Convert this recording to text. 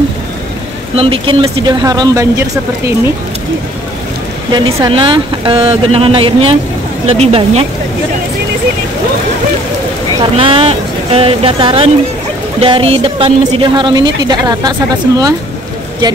Membikin Masjidil Haram banjir seperti ini. Dan di sana genangan airnya lebih banyak karena dataran dari depan Masjidil Haram ini tidak rata, sahabat semua. Jadi